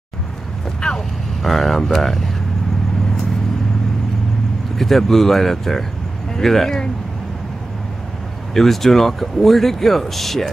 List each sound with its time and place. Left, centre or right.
0.7 s vehicle: left
1.4 s speech: centre
4.7 s speech: centre
8.5 s speech: centre